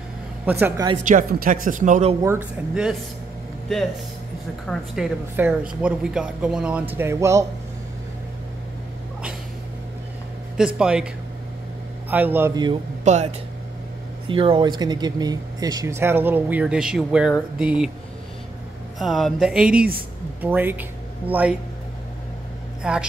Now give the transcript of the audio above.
What's up, guys? Jeff from Texas Motoworks, and this is the current state of affairs. What have we got going on today? Well, this bike, I love you, but you're always going to give me issues. Had a little weird issue where the 80s brake light action.